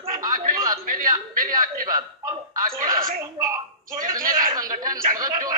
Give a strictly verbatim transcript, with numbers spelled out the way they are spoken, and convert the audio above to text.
आखिरी बात, मेरी मेरी आखिरी बात, आखिरी बात, जितने भी संगठन मतलब जो।